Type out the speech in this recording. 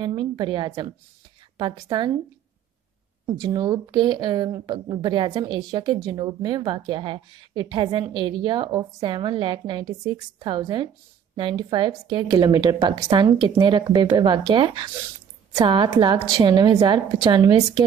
Mean बर-आज़म। Pakistan जनूब के बर-आज़म Asia के जनूब में वाक़ है। It has an area of 7,96,095 square kilometre। Pakistan कितने रकबे पे वाक़ है? 7,96,095 स्क्वायर।